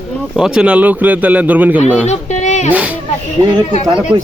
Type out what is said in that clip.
অচেনা লোক রে তাহলে ধরবেন কেমন? তারা কই।